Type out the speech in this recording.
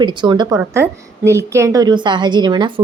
പിടിച്ചുകൊണ്ട് പുറത്ത് നിൽക്കേണ്ട ഒരു സാഹചര്യമാണ്.